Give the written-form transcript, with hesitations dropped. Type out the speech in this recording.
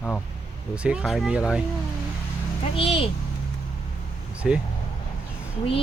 เอาดูซิใครมีอะไร เก้าอี้ ดูซิ วี